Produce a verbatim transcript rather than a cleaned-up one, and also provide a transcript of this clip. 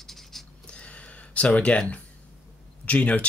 So again, genotypic.